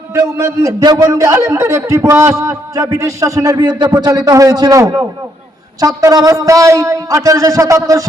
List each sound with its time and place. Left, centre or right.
0.1 s a man's voice: right
0.8 s a man's voice: right
3.6 s speech: right
4.0 s a man's voice: right